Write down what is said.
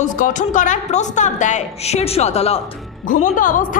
গঠন করার প্রস্তাব দেয় শীর্ষ আদালত। ঘুমন্ত অবস্থায়।